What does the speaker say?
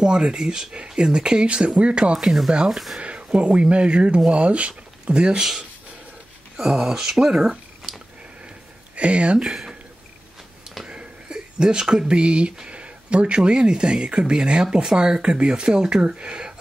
Quantities. In the case that we're talking about, what we measured was this splitter, and this could be virtually anything. It could be an amplifier, it could be a filter.